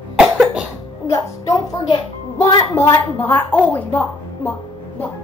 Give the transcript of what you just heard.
Guys, don't forget, bot, bot, bot, always bot, bot, bot.